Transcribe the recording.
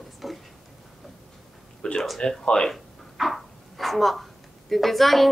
ですね。こちらね。はい。まあ、でデザイン。